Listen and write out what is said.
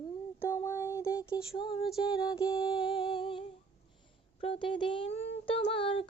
তোমায় দেখি সূর্যের আগে, প্রতিদিন তোমার।